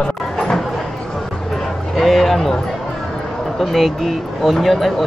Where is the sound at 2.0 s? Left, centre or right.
Centre.